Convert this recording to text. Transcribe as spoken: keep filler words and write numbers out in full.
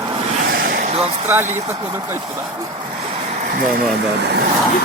До Австралії так лови пичку, да? Да, да, да, да.